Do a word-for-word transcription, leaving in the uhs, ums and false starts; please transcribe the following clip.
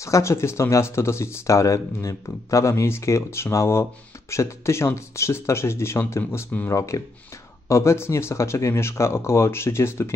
Sochaczew jest to miasto dosyć stare. Prawa miejskie otrzymało przed tysiąc trzysta sześćdziesiątym ósmym rokiem. Obecnie w Sochaczewie mieszka około trzydziestu pięciu.